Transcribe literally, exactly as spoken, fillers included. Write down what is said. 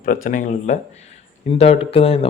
பிரச்சனைகள் இல்லை. இந்த ஆட்டுக்கு தான் இந்த.